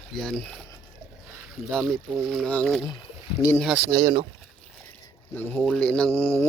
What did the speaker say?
Yan. Ang dami pong nang nginhas ngayon, no? Nang huli ng.